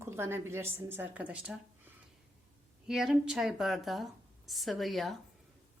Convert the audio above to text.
Kullanabilirsiniz arkadaşlar. Yarım çay bardağı sıvı yağ.